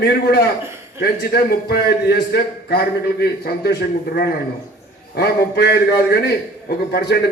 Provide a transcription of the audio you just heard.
మీరు కూడా పెంచితే 35 చేస్తే కార్మికులకి సంతోషంగా ఉంటున్నారు అన్నాం. 35 కాదు కానీ 1%.